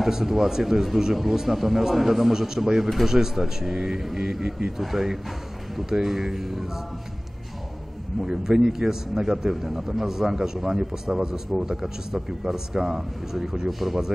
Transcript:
Te sytuacje to jest duży plus, natomiast no wiadomo, że trzeba je wykorzystać i tutaj mówię, wynik jest negatywny, natomiast zaangażowanie, postawa zespołu taka czysto piłkarska, jeżeli chodzi o prowadzenie.